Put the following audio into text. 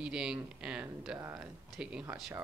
Eating and taking hot showers.